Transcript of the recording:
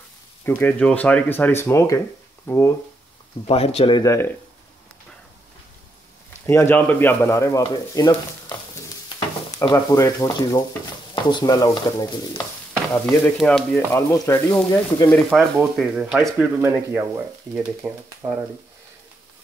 क्योंकि जो सारी की सारी स्मोक है वो बाहर चले जाए, या जहाँ पे भी आप बना रहे हैं वहाँ पे इनफ एवेपोरेट हो चीज़ों को स्मेल आउट करने के लिए। अब ये देखें आप, ये ऑलमोस्ट रेडी हो गया है, क्योंकि मेरी फायर बहुत तेज़ है, हाई स्पीड पे मैंने किया हुआ है। ये देखें आप ऑलरेडी।